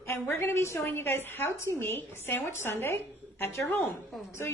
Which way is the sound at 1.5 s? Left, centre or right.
Left.